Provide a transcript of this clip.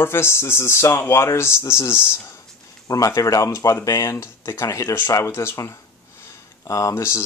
Amorphis, this is Silent Waters. This is one of my favorite albums by the band. They kind of hit their stride with this one. This is